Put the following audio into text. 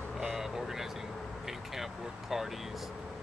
Organizing in-camp work parties.